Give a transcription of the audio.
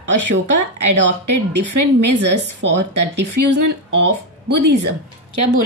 Ashoka adopted different measures for the diffusion of Buddhism. क्या बोला?